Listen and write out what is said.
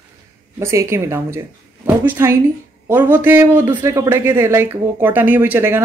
बस एक ही मिला मुझे और कुछ था ही नहीं। और वो थे वो दूसरे कपड़े के थे, लाइक वो कॉटन ही अभी चलेगा ना।